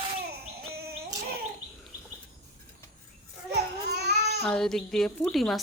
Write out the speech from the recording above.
আর এদিক দিয়ে পুঁটি মাছ।